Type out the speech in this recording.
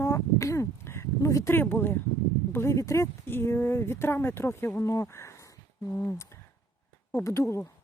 Ну, вітри були. Були вітри, і вітрами трохи воно обдуло.